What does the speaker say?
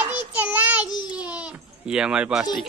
चला रही है। ये हमारे पास।